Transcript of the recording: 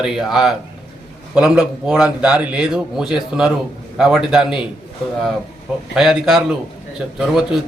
మరి ఆ పొలంలోకి పోవడానికి దారి లేదు, మూసేస్తున్నారు. కాబట్టి దాన్ని పై అధికారులు చొరవ.